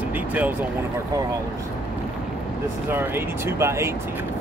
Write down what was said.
Some details on one of our car haulers. This is our 82 by 18.